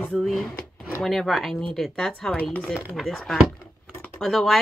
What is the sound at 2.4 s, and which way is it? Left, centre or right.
Speech, left.